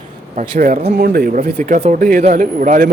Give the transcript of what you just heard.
പക്ഷെ വേറെ സംഭവമുണ്ട്, ഇവിടെ ഫിസിക്കൽ അസോൾട്ട് ചെയ്താലും ഇവിടെ ആരും.